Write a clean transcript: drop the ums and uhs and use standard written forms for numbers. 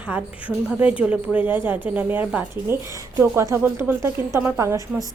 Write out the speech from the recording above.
হাত ভীষণভাবে জ্বলে পুড়ে যায়, যার জন্য আমি আর বাটিনি। তো কথা বলতে বলতে কিন্তু আমার পাঙাশ মাছ।